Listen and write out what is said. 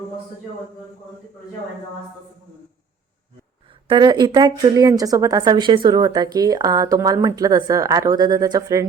मस्त जेवण बिवण करून तिकडं जेवायला जावं असं तसं म्हणून. तर इथं ॲक्च्युली यांच्यासोबत असा विषय सुरू होता की तुम्हाला म्हटलं तसं आरव दादा त्याच्या फ्रेंड.